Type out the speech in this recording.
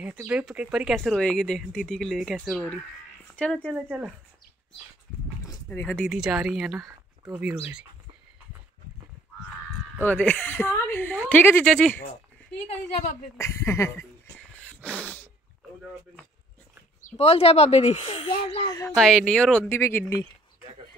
तो परी कैसे रोएगी, देख दीदी के लिए कैसे रो रही। चलो चलो चलो, देखो दीदी जा रही है ना तो भी रो रही। ओ दे। ठीक है जीजा जी, ठीक है जी, जय बाबे दी। बोल जय बाबे दी। हाय नहीं, और रोंदी भी किन्नी।